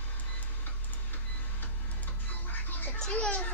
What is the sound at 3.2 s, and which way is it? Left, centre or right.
Children playing, left.